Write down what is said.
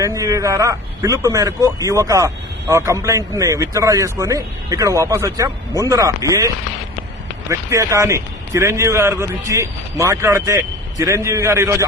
చిరంజీవి గారి పిలుపు మేరకు ఈ ఒక కంప్లైంట్ ని విత్డ్రా చేసుకుని ఇక్కడ వాపస్ వచ్చాం. ముందర ఏ వ్యక్తి కానీ చిరంజీవి గారి గురించి మాట్లాడితే, చిరంజీవి గారు ఈరోజు.